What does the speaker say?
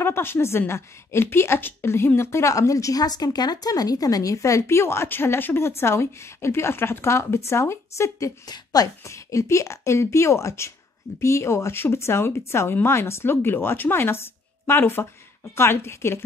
14 نزلناه. ال pH اللي هي من القراءة من الجهاز كم كانت؟ 8 8. فال pOH هلا شو بدها تساوي؟ ال pOH راح بتساوي 6. طيب ال pOH شو بتساوي؟ بتساوي minus log ال OH minus، معروفة القاعدة بتحكي لك.